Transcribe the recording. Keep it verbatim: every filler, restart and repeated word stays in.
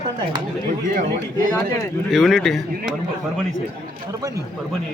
Unity. Parbhani say, Parbhani, Parbhani.